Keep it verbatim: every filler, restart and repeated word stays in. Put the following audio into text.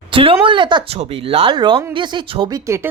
তৃণমূল নেতার ছবি, লাল রং দিয়ে সেই ছবি কেটে।